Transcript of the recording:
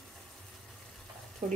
थोड़ी।